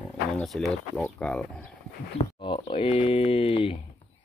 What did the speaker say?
Ini nasi liwet lokal. Oh.